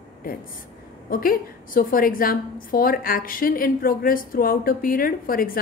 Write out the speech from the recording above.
tense. Okay, so for example, for action in progress throughout a period, for example,